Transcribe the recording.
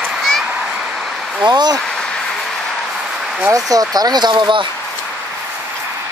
어? 알았어. 다른 거 잡아봐.